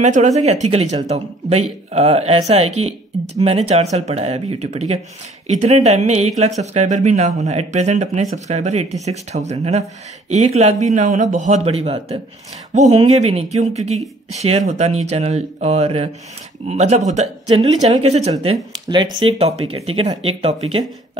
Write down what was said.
मैं थोड़ा सा एथिकली चलता हूँ भाई। ऐसा है कि मैंने 4 साल पढ़ाया अभी यूट्यूब पे, ठीक है। इतने टाइम में 1 लाख सब्सक्राइबर भी ना होना, एट प्रेजेंट अपने सब्सक्राइबर 86,000 है ना, 1 लाख भी ना होना बहुत बड़ी बात है। वो होंगे भी नहीं, क्यों? क्योंकि शेयर होता नहीं है चैनल, और मतलब होता जनरली चैनल कैसे चलते हैं, let's say एक टॉपिक है, ठीक है ना, एक टॉपिक है।